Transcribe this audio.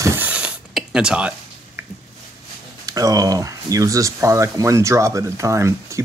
It's hot. Oh, use this product one drop at a time. Keep